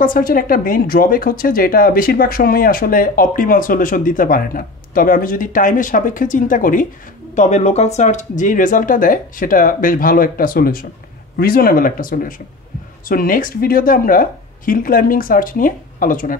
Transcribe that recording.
সার্চের একটা main drawback হচ্ছে যে এটা বেশিরভাগ সময় আসলে অপটিমাল সলিউশন দিতে পারে না। তবে আমি যদি টাইমের সাপেক্ষে চিন্তা করি, তবে লোকাল সার্চ যেই রেজাল্টটা দেয় সেটা বেশ ভালো একটা সলিউশন, রিজনেবল একটা solution. So next ভিডিওতে আমরা hill climbing search নিয়ে আলোচনা।